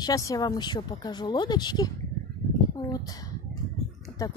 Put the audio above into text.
Сейчас я вам еще покажу лодочки. Вот. Вот так.